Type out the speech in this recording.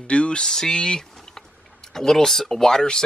Do see little water.